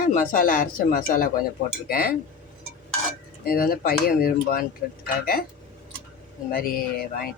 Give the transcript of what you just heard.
மசாலா அரைச்ச மசாலா கொஞ்சம் போட்டிருக்கேன். இது வந்து பையன் விரும்புவான்றதுக்காக இந்த மாதிரி வாங்கிட்டு.